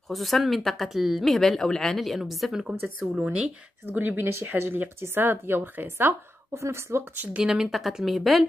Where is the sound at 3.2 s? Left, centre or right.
Centre.